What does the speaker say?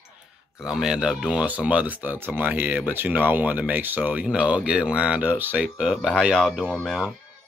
Cause I'm gonna end up doing some other stuff to my head. But, you know, I wanted to make sure, you know, get it lined up, shaped up. But how y'all doing, man?